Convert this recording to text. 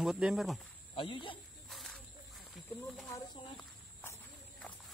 Buat di ember, Bang. Ayo ya. Ikan lu Bang Aris, Bang.